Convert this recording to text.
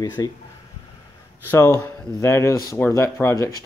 So that is where that project